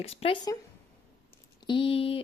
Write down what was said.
Аліекспресі. І